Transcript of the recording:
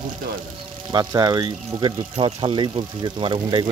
ঘুরতে পারবেন। বাচ্চা ওই বুকের দুধ খাওয়া ছাড়লেই বলছি যে তোমার হুন্ডাই।